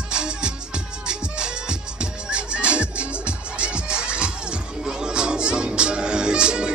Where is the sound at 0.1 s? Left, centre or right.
Centre.